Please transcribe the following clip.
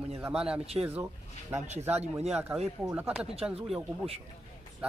Mwenye dhamana ya michezo na mchezaji mwenyewe akawepo, unapata picha nzuri ya ukumbusho.